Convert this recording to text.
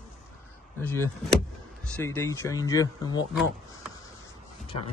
There's your CD changer and whatnot. Can't